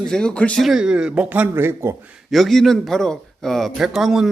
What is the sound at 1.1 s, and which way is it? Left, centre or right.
Speech, right.